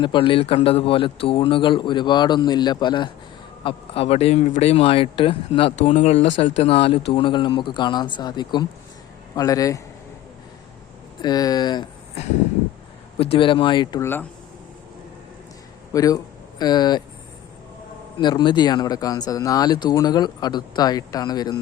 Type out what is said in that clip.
പള്ളിയിൽ കണ്ടതുപോലെ തൂണുകൾ ഒരുപാടൊന്നുമില്ല. പല അവിടെയും ഇവിടെയുമായിട്ട് തൂണുകളുള്ള സ്ഥലത്ത് 4 തൂണുകൾ നമുക്ക് കാണാൻ സാധിക്കും. വളരെ ബുദ്ധിപരമായിട്ടുള്ള ഒരു നിർമ്മിതിയാണ് ഇവിടെ കാണാൻ സാധിക്കുന്നത്. 4 തൂണുകൾ അടുത്തായിട്ടാണ് വരുന്നത്.